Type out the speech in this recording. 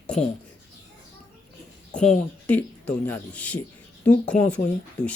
ခွန်ခွန်1 3ညသည်8သူခွန်ဆိုရင်သူ